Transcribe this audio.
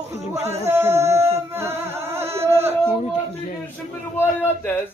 Mulud Ḥemza.